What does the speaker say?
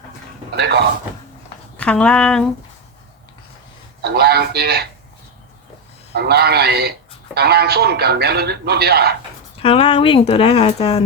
อันนี้ก่อน ข้างล่าง ข้างล่างที่ ข้างล่างไงข้างล่างส้นกันแม่นนทิยา ข้างล่างวิ่งตัวได้ค่ะอาจารย์